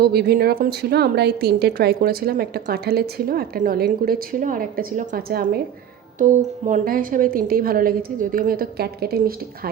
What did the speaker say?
তো বিভিন্ন রকম ছিল, আমরা এই তিনটে ট্রাই করেছিলাম। একটা কাঁঠালের ছিল, একটা নলেন গুড়ের ছিল, আর একটা ছিল কাঁচা আমের। তো মন্ডা হিসাবে তিনটেই ভালো লেগেছে, যদিও আমি অত ক্যাটক্যাটে মিষ্টি খাই।